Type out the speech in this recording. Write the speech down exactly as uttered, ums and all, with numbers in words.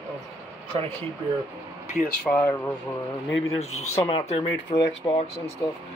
Of trying to keep your P S five, or, or maybe there's some out there made for the Xbox and stuff.